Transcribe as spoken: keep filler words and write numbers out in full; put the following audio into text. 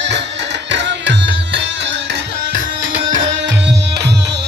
(no speech)